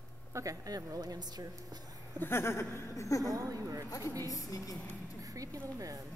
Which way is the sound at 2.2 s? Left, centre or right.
Left.